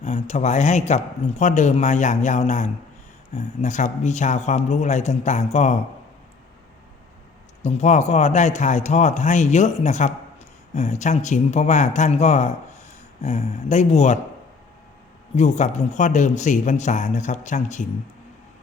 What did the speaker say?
ถวายให้กับหลวงพ่อเดิมมาอย่างยาวนาน นะครับ วิชาความรู้อะไรต่างๆ ก็ หลวงพ่อก็ได้ถ่ายทอดให้เยอะนะครับ ช่างฉิมเพราะว่าท่านก็ได้บวช อยู่กับหลวงพ่อเดิม4 พรรษานะครับ ช่างฉิม